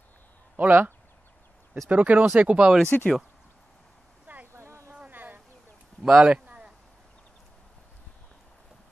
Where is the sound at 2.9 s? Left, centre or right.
Left.